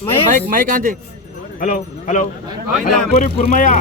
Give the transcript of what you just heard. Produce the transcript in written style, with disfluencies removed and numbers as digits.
Mike on చేయి. Hello hello hello Kurmaiah.